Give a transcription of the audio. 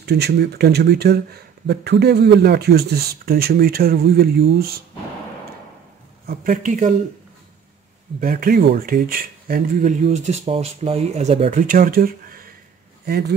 potentiometer, but today we will not use this potentiometer. We will use a practical battery voltage, and we will use this power supply as a battery charger, and we